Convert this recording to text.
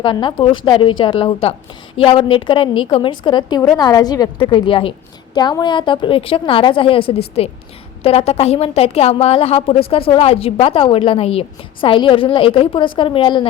प्रेक्षकांना पोस्टद्वारे विचारला होता. यावर नेटकऱ्यांनी कमेंट्स करत तीव्र नाराजी व्यक्त केली आहे. त्यामुळे आता प्रेक्षक नाराज आहे असं दिसतंय. तर आता काही म्हणतायत की आम्हाला हा पुरस्कार सोहळा अजिबात आवडला नाहीये. सायली अर्जुनला एकही पुरस्कार मिळाला नाही.